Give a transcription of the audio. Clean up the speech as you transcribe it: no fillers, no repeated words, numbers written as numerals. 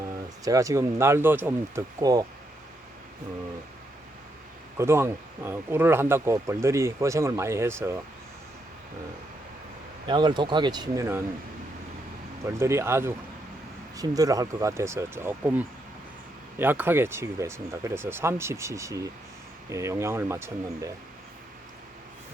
제가 지금 날도 좀 덥고 그동안 꿀을 한다고 벌들이 고생을 많이 해서 약을 독하게 치면은 벌들이 아주 힘들어 할 것 같아서 조금 약하게 치기로 했습니다. 그래서 30cc 용량을 맞췄는데.